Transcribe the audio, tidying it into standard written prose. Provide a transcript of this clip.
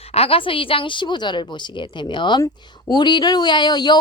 아가서 2장 15절을 보시게 되면 우리를 위하여.